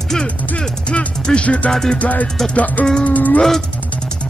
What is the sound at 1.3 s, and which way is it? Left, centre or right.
Music, left.